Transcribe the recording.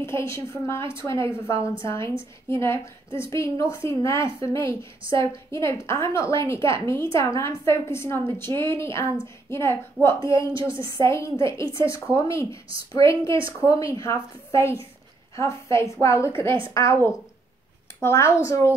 Communication from my twin over Valentine's, you know, there's been nothing there for me. So, you know, I'm not letting it get me down. I'm focusing on the journey and, you know, what the angels are saying, that it is coming. Spring is coming. Have faith. Have faith. Wow, look at this owl. Well, owls are all